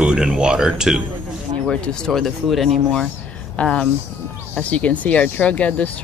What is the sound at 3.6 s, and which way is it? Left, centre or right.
Speech, left.